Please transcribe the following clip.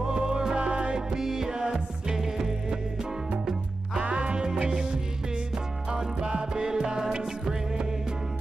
I be a slave, I will shit on Babylon's grave.